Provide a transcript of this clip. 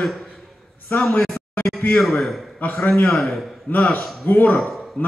Самые-самые первые охраняли наш город.